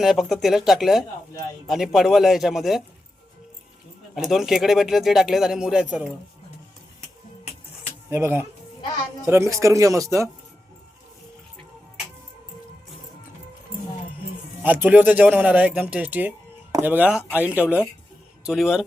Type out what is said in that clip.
नाही, फक्त तेलच टाकलंय आणि पडवल आहे याच्यामध्ये आणि दोन खेकडे भेटले ते टाकलेत आणि मुरे आहेत सर्व. हे बघा, सर्व मिक्स करून घ्या मस्त. आज चुलीवरचं जेवण होणार आहे, एकदम टेस्टी. हे बघा, आईन ठेवलं चुलीवर.